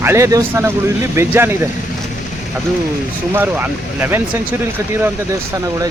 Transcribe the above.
ಹಳೆ ದೇವಸ್ಥಾನಗಳು ಇಲ್ಲಿ ಬೇಜಾನಿದೆ. ಅದು ಸುಮಾರು 11th ಸೆಂಚುರಿಲಿ ಕಟ್ಟಿರುವಂಥ ದೇವಸ್ಥಾನಗಳೇ.